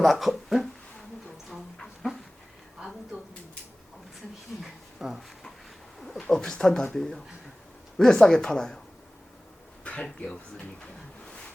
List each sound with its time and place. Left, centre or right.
0.0 s speech: centre
2.7 s a sound: centre
4.6 s a sound: centre
6.0 s bird: centre
7.9 s speech: centre
9.8 s speech: left